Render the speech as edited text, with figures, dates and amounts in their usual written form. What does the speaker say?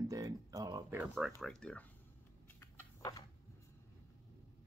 And then Bearbrick right there.